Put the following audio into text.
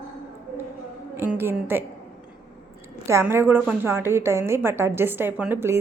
ఇంక ఇంతే. కెమెరా కూడా కొంచెం అటు ఇటు అయింది, బట్ అడ్జస్ట్ అయిపోండి ప్లీజ్.